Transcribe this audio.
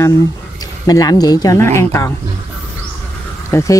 Mình làm vậy cho nó an toàn. Rồi khi.